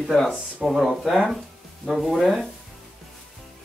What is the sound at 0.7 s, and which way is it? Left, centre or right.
Speech, centre.